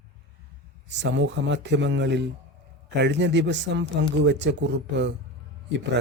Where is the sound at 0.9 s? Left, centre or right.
Right.